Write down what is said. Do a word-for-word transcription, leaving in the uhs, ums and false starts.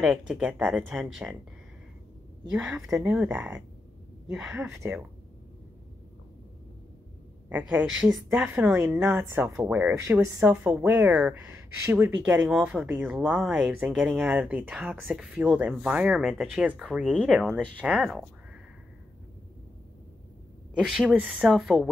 To get that attention. You have to know that. You have to. Okay, she's definitely not self-aware. If she was self-aware, she would be getting off of these lives and getting out of the toxic-fueled environment that she has created on this channel. If she was self-aware,